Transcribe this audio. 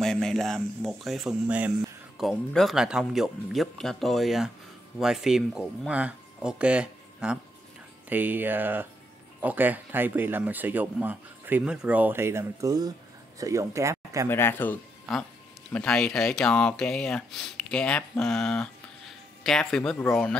Mềm này là một cái phần mềm cũng rất là thông dụng, giúp cho tôi quay phim cũng ok đó. Thì ok, thay vì là mình sử dụng Filmic Pro thì là mình cứ sử dụng cái app camera thường đó, mình thay thế cho cái app Filmic Pro. Nó.